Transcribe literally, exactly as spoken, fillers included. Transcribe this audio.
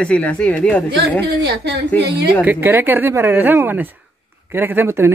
Decirle así, Dios, decirle. Dios, decirle, Sí, ¿Querés que siempre regresemos, Vanessa? ¿Querés que siempre te